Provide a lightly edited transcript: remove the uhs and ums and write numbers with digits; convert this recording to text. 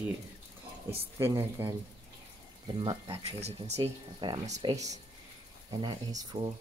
It's thinner than the Mutt battery, as you can see. I've got that much space, and that is for